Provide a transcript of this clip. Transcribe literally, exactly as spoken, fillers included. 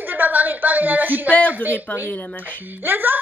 De m'avoir réparé la machine. Super de réparer la machine. Les